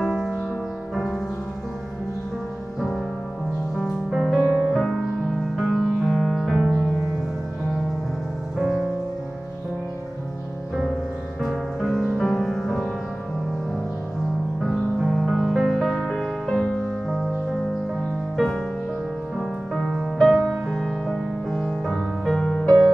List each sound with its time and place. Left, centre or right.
0.0 s music: centre
4.1 s music: centre
4.4 s music: centre
4.7 s music: centre
8.5 s music: centre
11.4 s music: centre
14.7 s music: centre